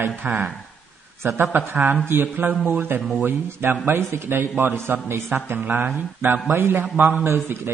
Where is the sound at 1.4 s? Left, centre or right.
Right.